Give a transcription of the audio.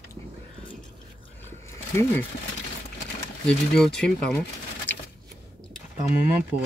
Des vidéos de films, pardon. Par moment pour.